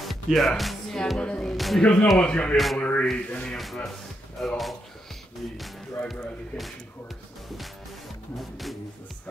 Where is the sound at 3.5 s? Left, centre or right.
Centre.